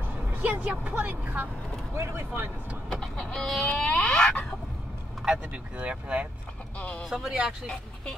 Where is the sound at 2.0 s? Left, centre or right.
Right.